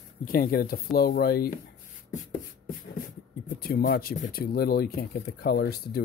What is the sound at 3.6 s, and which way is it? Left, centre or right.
Speech, left.